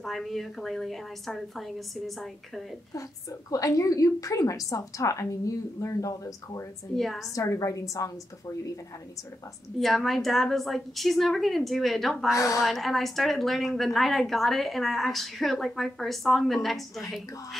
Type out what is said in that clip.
Buy me a ukulele, and I started playing as soon as I could. That's so cool. And you pretty much self-taught. I mean, you learned all those chords and started writing songs before you even had any sort of lessons. Yeah, my dad was like, she's never going to do it. Don't buy her one. And I started learning the night I got it, and I actually wrote like my first song the next day.